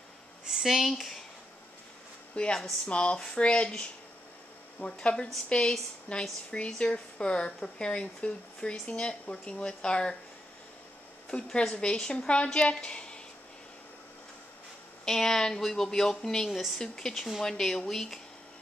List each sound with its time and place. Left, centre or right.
0.5 s speech: centre
2.3 s a woman's voice: centre
11.6 s a woman's voice: centre
15.0 s speech: centre